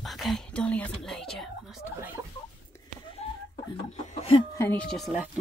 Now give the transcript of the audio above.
Okay, Dolly hasn't laid yet. That's Dolly. And Henny's just left.